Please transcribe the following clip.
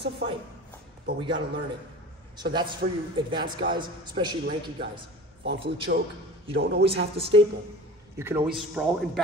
It's a fight, but we gotta learn it. So that's for you advanced guys, especially lanky guys. Von Flue choke, you don't always have to staple. You can always sprawl and back.